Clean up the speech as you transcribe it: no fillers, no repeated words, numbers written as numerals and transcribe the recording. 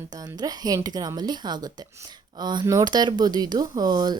ಅಂತ ಅಂದರೆ 8 ಗ್ರಾಮಲ್ಲಿ ಆಗುತ್ತೆ. ನೋಡ್ತಾ ಇರ್ಬೋದು ಇದು.